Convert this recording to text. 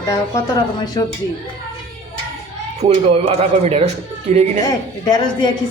দেখো কত রকমের সবজি। ফুলকপি, বাঁধাকপি, ঢেঁড়স কিনে কিনে। ঢেঁড়স দিয়ে।